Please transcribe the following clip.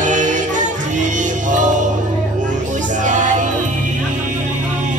的季候不下雨。